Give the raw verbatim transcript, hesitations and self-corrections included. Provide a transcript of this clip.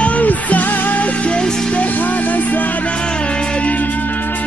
さ、決して離さない。